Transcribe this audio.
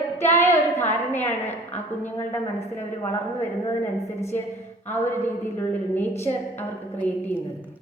തെറ്റായ ഒരു ധാരണയാണ് ആ കുഞ്ഞുങ്ങളുടെ മനസ്സിൽ അവർ വളർന്നു വരുന്നതിനനുസരിച്ച് ആ ഒരു രീതിയിലുള്ളൊരു നേച്ചർ അവർക്ക് ക്രിയേറ്റ് ചെയ്യുന്നത്.